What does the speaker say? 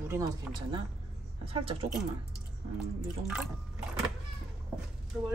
물이 나서 괜찮아? 살짝 조금만. 요 정도?